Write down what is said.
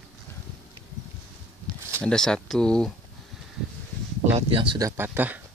Ada satu plat yang sudah patah.